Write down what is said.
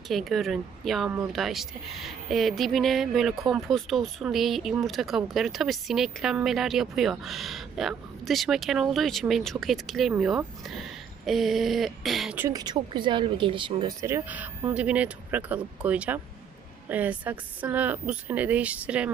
Ki görün yağmurda işte dibine böyle kompost olsun diye yumurta kabukları, tabii sineklenmeler yapıyor. Dış mekan olduğu için beni çok etkilemiyor. Çünkü çok güzel bir gelişim gösteriyor. Bunun dibine toprak alıp koyacağım. Saksısını bu sene değiştiremedim.